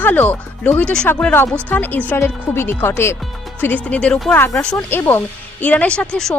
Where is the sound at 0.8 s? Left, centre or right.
Centre.